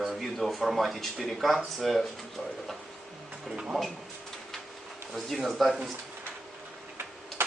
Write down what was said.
Відео в форматі 4К. Це зараз я так відкрию бумажку. Роздільна здатність.